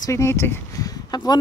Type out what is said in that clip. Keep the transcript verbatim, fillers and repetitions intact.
We need to have one.